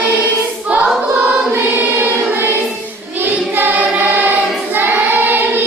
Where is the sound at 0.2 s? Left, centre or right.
Right.